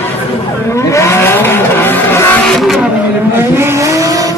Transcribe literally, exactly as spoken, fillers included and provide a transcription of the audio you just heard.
(no speech)